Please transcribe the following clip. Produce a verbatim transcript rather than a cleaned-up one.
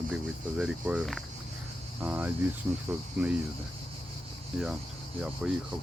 Дивиться за рікою, а більш ніхто тут не їздить. Я, я поїхав.